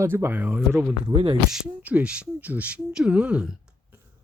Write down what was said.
하지 마요. 여러분들. 왜냐, 이거 신주에 신주. 신주는.